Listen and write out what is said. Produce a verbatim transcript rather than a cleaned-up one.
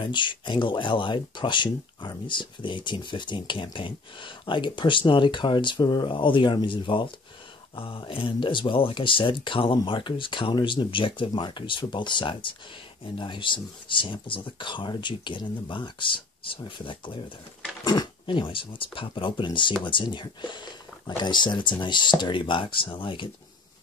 French, Anglo-Allied, Prussian armies for the eighteen fifteen campaign. I get personality cards for all the armies involved, uh, and as well, like I said, column markers, counters, and objective markers for both sides. And I have some samples of the cards you get in the box. Sorry for that glare there. Anyway, so let's pop it open and see what's in here. Like I said, it's a nice sturdy box. I like it.